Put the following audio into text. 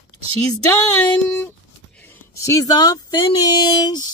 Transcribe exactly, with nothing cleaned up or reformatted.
She's done. She's all finished.